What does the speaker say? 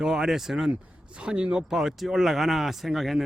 저 아래서는 산이 높아 어찌 올라가나 생각했는데.